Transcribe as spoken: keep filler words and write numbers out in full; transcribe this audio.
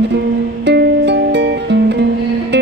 (no speech)